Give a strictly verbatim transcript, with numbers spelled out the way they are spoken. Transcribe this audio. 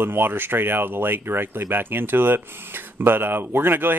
Water straight out of the lake directly back into it. But uh, we're gonna go ahead.